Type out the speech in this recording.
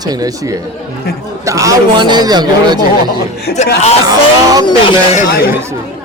ချိန်လည်းရှိတယ်တအားဝမ်းနည်းစရာကောင်းတဲ့ချိန်လည်းရှိတယ်တအားပင်ပန်းတဲ့ချိန်လည်းရှိတယ်။